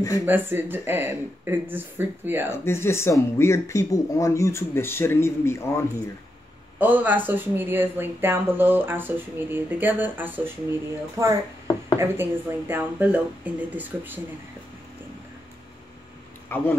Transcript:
Message, and it just freaked me out. There's just some weird people on YouTube that shouldn't even be on here. All of our social media is linked down below. Our social media together, our social media apart. Everything is linked down below in the description. And I hurt my finger. I want